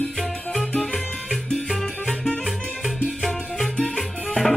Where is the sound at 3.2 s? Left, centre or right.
Centre.